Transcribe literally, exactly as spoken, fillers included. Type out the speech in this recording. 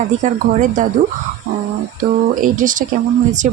রাধিকার ঘরের দাদু। তো এই ড্রেসটা কেমন হয়েছে?